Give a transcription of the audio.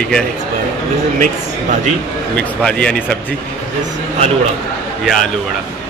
ठीक है। मिक्स भाजी। मिक्स भाजी यानी सब्जी। आलू वड़ा। या आलू वड़ा।